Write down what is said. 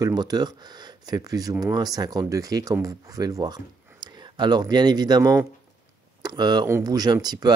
Le moteur fait plus ou moins 50 degrés comme vous pouvez le voir. Alors bien évidemment, on bouge un petit peu.